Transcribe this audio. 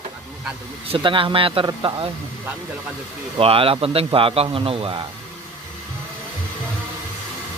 Setengah meter tok. Walah penting bakoh ngono wae.